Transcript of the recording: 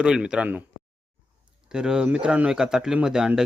होईल मित्रांनो. तर मित्रांनो, एका ताटलीमध्ये अंडा.